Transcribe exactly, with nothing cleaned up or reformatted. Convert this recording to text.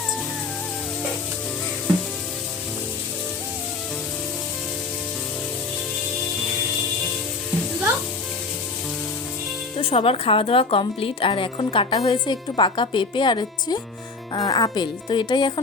তো সবার খাওয়া দাওয়া কমপ্লিট, আর এখন কাটা হয়েছে একটু পাকা পেঁপে আর হচ্ছে আপেল। তো এটাই এখন।